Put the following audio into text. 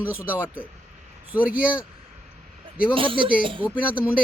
सुद्धा वाटतोय. स्वर्गीय दिवंगत नेते गोपीनाथ मुंडे.